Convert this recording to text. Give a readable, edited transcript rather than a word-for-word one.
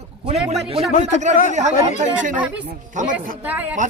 कोणी कोणी कोणी कोणी तक्रार केली हा आमचा विषय नाही. थांबा. सुद्धा या.